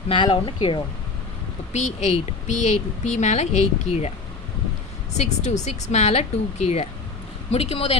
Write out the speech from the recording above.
மேலே ஒன்று கீழே ஒன்று. இப்போ P8 P8 P மேலே 8 கீழே, 6 2 6 மேலே 2 கீழே. முடிக்கும் போது.